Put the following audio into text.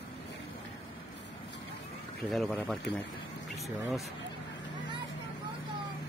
Regalo para Parque Met. Precioso.